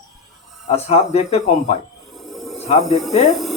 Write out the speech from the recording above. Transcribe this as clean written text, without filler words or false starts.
আর সাপ দেখতে কম পায়, সাপ দেখতে।